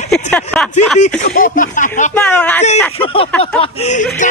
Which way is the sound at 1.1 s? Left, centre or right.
Left.